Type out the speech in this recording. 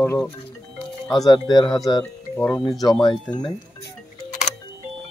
Oro 1000 1500 borokni jomai tongnai.